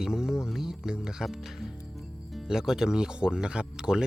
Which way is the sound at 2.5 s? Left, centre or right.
Centre.